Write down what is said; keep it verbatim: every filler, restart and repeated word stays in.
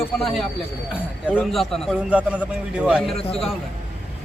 पण आहे आपल्याकडे पळून जाताना. पळून जातानाचा पण व्हिडिओ आहे. कॅमेऱ्यात तो गावलाय.